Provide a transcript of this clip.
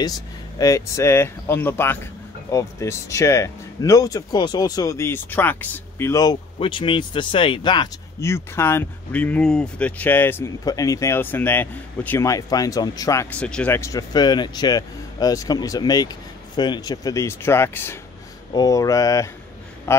It's on the back of this chair. Note, of course, also these tracks below, which means to say that you can remove the chairs and put anything else in there which you might find on tracks, such as extra furniture. There's companies that make furniture for these tracks, or I